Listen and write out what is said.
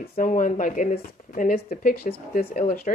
Someone like in this depiction, this illustration.